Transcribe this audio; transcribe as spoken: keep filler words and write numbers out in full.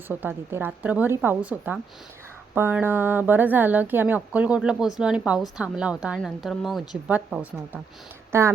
होता तिथे, रात्रभरही पाऊस होता. पण बरं झालं की आम्ही अक्कलकोटला पोचलो आणि पाऊस थांबला होता आणि नंतर मग अजिबात पाऊस नव्हता. तर.